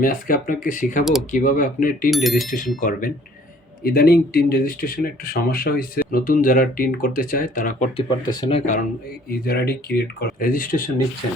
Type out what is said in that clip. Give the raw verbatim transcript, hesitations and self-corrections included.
আমি আজকে আপনাকে শিখাবো কিভাবে আপনি টিন রেজিস্ট্রেশন করবেন। ইদানিং টিন রেজিস্ট্রেশন একটা সমস্যা হয়েছে, নতুন যারা টিন করতে চায় তারা করতে পারতেছে না, কারণ user ID create করা রেজিস্ট্রেশন নিচ্ছেন।